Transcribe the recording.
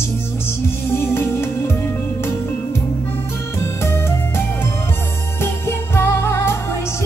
相思。轻轻拍开。